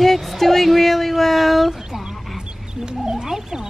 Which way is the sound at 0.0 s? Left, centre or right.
Centre.